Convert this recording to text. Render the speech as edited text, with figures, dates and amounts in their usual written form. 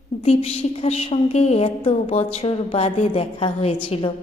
দীপশিখার সঙ্গে এত বছর বাদে দেখা হয়েছিল।